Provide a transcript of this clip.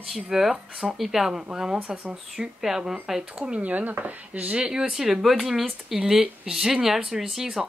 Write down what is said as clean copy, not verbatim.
Vetiver, ça sent hyper bon, vraiment ça sent super bon, elle est trop mignonne. J'ai eu aussi le Body Mist, il est génial celui-ci, il sent